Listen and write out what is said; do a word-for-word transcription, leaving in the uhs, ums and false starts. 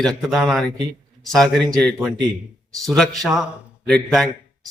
రక్తదానానికి సహకరించేటువంటి Suraksha blood bank.